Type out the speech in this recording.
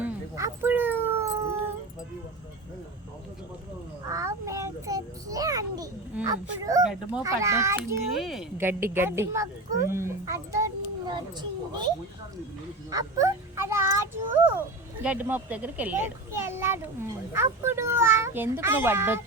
అప్పుడు ఆ మేక అండి. అప్పుడు గడ్డి మోపు అడ్డొచ్చింది. గడ్డి గడ్డి. మాకు అడ్డు వచ్చింది. అప్పుడు ఆ రాజు గడ్డి మోపు దగ్గరికి వెళ్ళాడు. వెళ్ళాడు. అప్పుడు ఎందుకు నువ్వు అడ్డొచ్చావు?